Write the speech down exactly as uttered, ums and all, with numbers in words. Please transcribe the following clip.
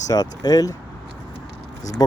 L з.